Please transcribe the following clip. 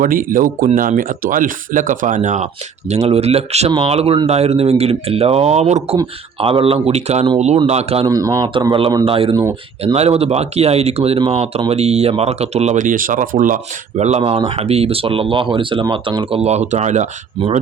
Love കുന്നാ മിഅത്തു അൽഫ് ലകഫാന, ഞങ്ങൾ 1,00,000 ആളുകളുണ്ടായിരുന്നുവെങ്കിലും എല്ലാവർക്കും ആ വെള്ളം കുടിക്കാനും വുളു ഉണ്ടാക്കാനും മാത്രം വെള്ളമുണ്ടായിരുന്നു. എന്നാലും അത് ബാക്കിയായിരിക്കും. അതിന് മാത്രം വലിയ ബറക്കത്തുള്ള വലിയ ഷറഫുള്ള വെള്ളമാണ് ഹബീബ് സ്വല്ലല്ലാഹു അലൈഹി വസല്ലമ തങ്ങൾക്ക് അല്ലാഹു തആല.